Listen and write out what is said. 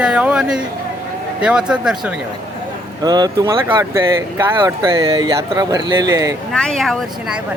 यावं आणि देवाचं दर्शन घ्यावं. तुम्हाला काय वाटतंय, यात्रा भरलेली आहे? नाही, ह्या वर्षी नाही.